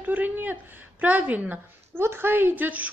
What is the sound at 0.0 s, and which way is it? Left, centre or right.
A woman's voice, right.